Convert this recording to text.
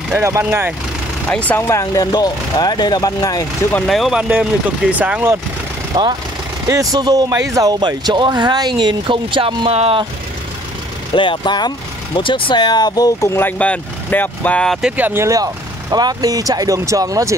Đây là ban ngày, ánh sáng vàng đèn độ. Đấy, đây là ban ngày, chứ còn nếu ban đêm thì cực kỳ sáng luôn. Đó, Isuzu máy dầu 7 chỗ 2008, một chiếc xe vô cùng lành bền, đẹp và tiết kiệm nhiên liệu. Các bác đi chạy đường trường nó chỉ